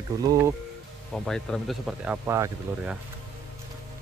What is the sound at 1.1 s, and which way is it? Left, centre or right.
Speech, centre.